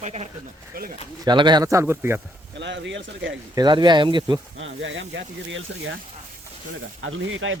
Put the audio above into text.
काय हरकत नाही, कळलं का? त्याला काय, ह्याला चालू करतो की आता. त्याला रिहर्सल घ्यायची. त्याचा आधी व्यायाम घेतो. हा, व्यायाम घ्या, तिची रिहर्सल घ्या, कळलं का? अजूनही काय.